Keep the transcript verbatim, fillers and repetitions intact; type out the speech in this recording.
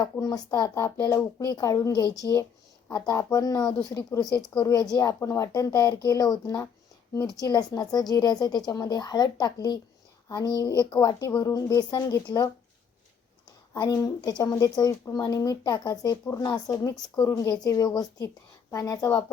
टाकून मस्त आता आपल्याला उकळी काढून घ्यायची आहे. आता आपण दुसरी प्रोसेस करूया. जे आपण वाटण तयार केलं होतं ना मिरची लसणाचं जिऱ्याचं, त्याच्यामध्ये हळद टाकली आणि एक वाटी भरून बेसन घेतलं आणि त्याच्यामध्ये चवीप्रमाणे मीठ टाकायचं आहे. पूर्ण असं मिक्स करून घ्यायचं व्यवस्थित. पाण्याचा वापर.